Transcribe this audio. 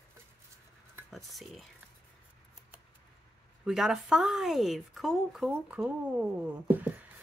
Let's see. We got a 5. Cool, cool, cool.